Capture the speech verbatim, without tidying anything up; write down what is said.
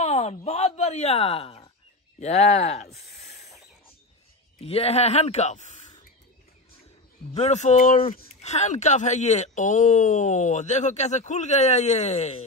बहुत बढ़िया। यस, ये है handcuff, beautiful handcuff है ये। ओ देखो कैसे खुल गया ये।